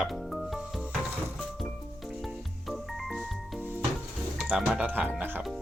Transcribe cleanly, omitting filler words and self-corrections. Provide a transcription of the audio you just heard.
ตามมาตรฐานนะครับ